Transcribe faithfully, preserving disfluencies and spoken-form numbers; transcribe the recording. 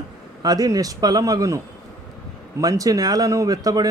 అది నిష్ఫలమగును. మంచి నేలను విత్తబడిన.